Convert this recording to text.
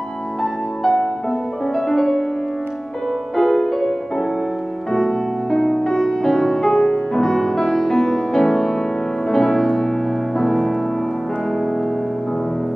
(no speech)